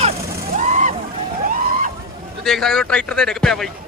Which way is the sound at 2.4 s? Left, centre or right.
Centre.